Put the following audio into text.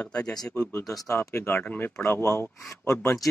लगता है जैसे कोई गुलदस्ता आपके गार्डन में पड़ा हुआ हो। और बंचेस।